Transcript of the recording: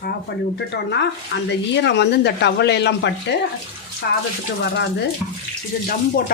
Of பண்ணி விட்டுட்டோன்னா அந்த ஈரம் வந்து இந்த டவலையெல்லாம் பட்டு சாதத்துக்கு வராது. இது தம் போட்ட.